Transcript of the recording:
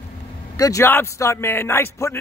Good job, stuntman. Nice putting